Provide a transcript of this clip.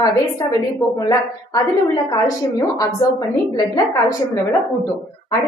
வேஸ்டா வெளியே போகும்ல, அதுல உள்ள கால்சியமையும் அப்சர்வ் பண்ணி பிளட்ல கால்சியம் லெவலை கூட்டும்.